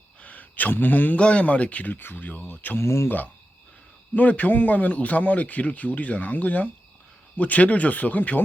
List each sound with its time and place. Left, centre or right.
0.2 s a sound: left
1.2 s a man's voice: centre
2.7 s speech: left
4.1 s a man's voice: left